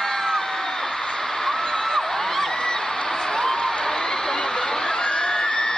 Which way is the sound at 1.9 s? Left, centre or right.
Centre.